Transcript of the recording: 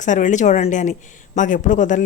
ఒకసారి వెళ్ళి చూడండి అని. మాకు ఎప్పుడు కుదరలేదు.